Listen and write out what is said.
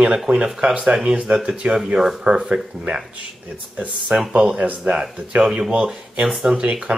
And a Queen of Cups, that means that the two of you are a perfect match. It's as simple as that. The two of you will instantly